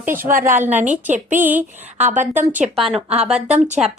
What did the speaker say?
కోటీశ్వరాలనని చెప్పి అబద్ధం చెప్పాను. అబద్ధం.